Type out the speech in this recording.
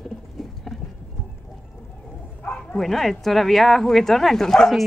Bueno, es todavía juguetona, entonces no